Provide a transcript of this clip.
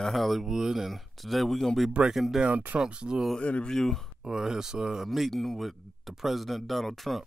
Hollywood, and today we're going to be breaking down Trump's little interview or his meeting with the President Donald Trump.